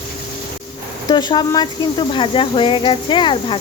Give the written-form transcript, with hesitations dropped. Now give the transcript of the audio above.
তো সব মাছ কিন্তু ভাজা হয়ে গেছে, আর।